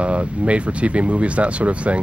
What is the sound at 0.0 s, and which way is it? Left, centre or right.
Speech, right.